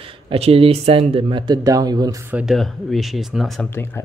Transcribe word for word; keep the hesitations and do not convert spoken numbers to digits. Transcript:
actually send the matter down even further, which is not something I